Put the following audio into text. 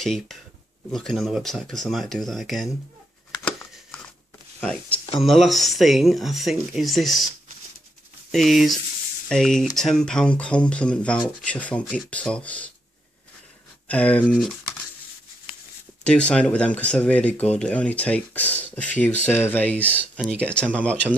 Keep looking on the website because I might do that again. Right, and the last thing I think is this is a £10 compliment voucher from Ipsos. Do sign up with them because they're really good. It only takes a few surveys and you get a £10 voucher.